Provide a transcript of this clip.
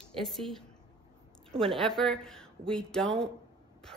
And see, whenever we don't